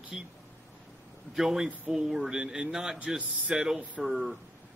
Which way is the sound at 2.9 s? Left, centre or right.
Right.